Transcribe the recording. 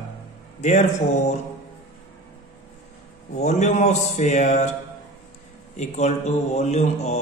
Therefore volume of sphere equal to volume.